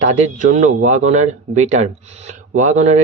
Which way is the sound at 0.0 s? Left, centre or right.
Right.